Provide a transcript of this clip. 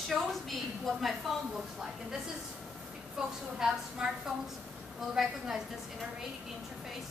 Shows me what my phone looks like. And this is, folks who have smartphones will recognize this interface.